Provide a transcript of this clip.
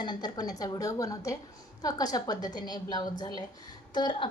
नंतर पण याचा व्हिडिओ बनवते का कशा पद्धतीने ब्लाऊज झालं आहे. तर.